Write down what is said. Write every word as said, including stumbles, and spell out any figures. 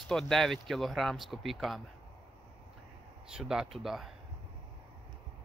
сто дев'ять кілограм з копійками. Сюди, туди.